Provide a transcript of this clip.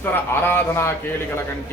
ఆరాధనా కేళికల కంటి.